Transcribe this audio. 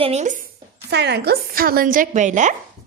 Deneyimiz salyangoz sallanacak böyle.